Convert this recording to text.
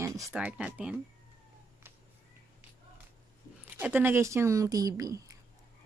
Yan, start natin. Ito na guys yung TV.